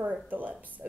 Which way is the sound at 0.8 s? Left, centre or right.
Right.